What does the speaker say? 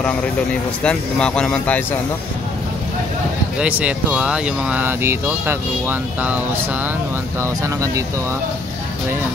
Relo ni Boss Dan. Dumako naman tayo sa ano. Guys, eto ha, yung mga dito, tag 1,000, 1,000 hanggang dito ha. Ayan.